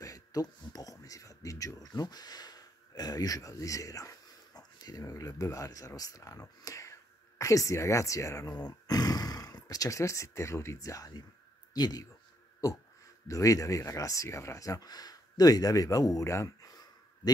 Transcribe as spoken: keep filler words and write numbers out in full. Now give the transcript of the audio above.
Petto, un po' come si fa di giorno. Eh, io ci vado di sera, no, ditemi quello che vi pare, sarò strano. Questi ragazzi erano per certi versi terrorizzati. Gli dico, oh, dovete avere la classica frase, no? Dovete avere paura.